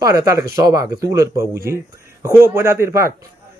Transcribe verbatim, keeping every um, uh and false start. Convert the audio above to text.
ပါရတတကစောပါကသူလပဘူးကြီးအခုပွားတဲ့ဖတ်။